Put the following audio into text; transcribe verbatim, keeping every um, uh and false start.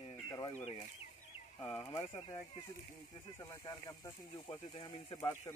कार्रवाई हो रही है। आ, हमारे साथ यहाँ कृषि कृषि सलाहकार कामता सिंह जी उपस्थित हैं, हम इनसे बात कर।